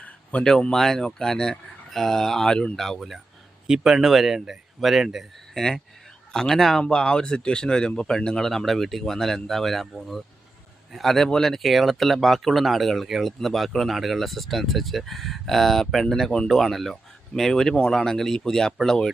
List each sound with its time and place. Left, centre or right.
0.0 s a sound: left
0.7 s speech: centre
3.7 s speech: centre
6.8 s speech: centre